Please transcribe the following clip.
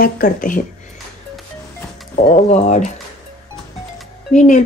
Check करते हैं। ओ God, मेरी नेल।